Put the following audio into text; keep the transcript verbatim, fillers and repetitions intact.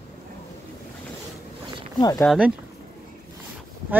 Right, darling.